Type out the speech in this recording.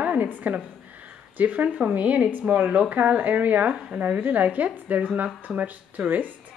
And it's kind of different for me, and it's more local area, and I really like it. There is not too much tourist.